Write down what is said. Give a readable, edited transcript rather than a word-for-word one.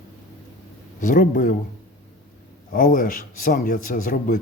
Зробив. Але ж сам я це зробити.